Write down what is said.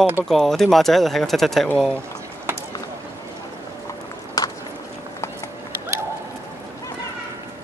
不過啲馬仔喺度係咁踢踢踢喎。